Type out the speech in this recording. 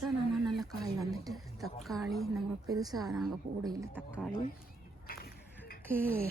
நல்லா காய் வந்துட்டு தக்காளி நம்ம பெருசாக நாங்கள் போடையில் தக்காளி. ஓகே.